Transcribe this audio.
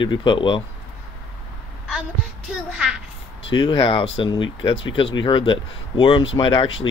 Did we put, Will? 2 halves. 2 halves, and that's because we heard that worms might actually